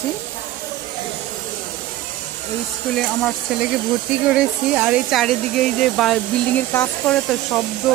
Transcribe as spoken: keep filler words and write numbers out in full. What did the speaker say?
এই স্কুলে আমার ছেলেকে ভর্তি করেছি। আর এই চারিদিকে এই যে বিল্ডিংয়ের কাজ করে তো শব্দ।